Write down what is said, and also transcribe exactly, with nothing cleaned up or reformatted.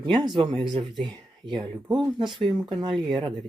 Дня, з вами, як завжди, я, Любов, на своєму каналі. Я рада.